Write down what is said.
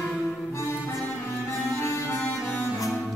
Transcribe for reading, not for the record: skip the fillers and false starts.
(no speech)